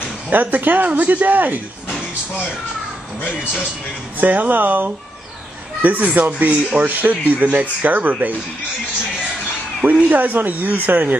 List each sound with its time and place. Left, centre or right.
0.3 s speech: right
4.2 s speech: right
10.0 s speech: right